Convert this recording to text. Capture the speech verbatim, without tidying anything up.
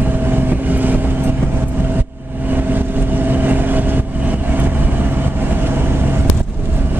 (no speech)